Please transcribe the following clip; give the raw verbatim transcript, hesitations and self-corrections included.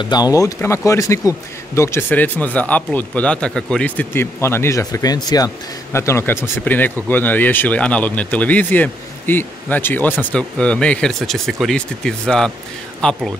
Download prema korisniku, dok će se recimo za upload podataka koristiti ona niža frekvencija, znate ono kad smo se prije nekoliko godina riješili analogne televizije, i znači osamsto megaherca će se koristiti za upload.